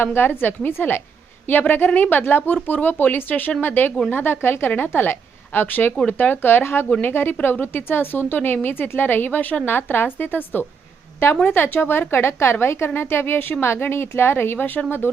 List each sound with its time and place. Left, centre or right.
0.0 s a woman's voice: left